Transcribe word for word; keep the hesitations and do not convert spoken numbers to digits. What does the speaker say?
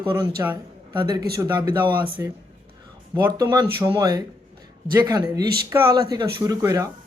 করণ চায়, তাদের কিছু দাবি দাওয়া আছে। বর্তমান সময়ে যেখানে রিক্সাওয়ালা থেকে শুরু কইরা।